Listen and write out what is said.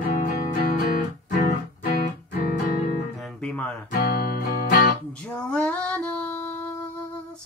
And B minor. Joanna.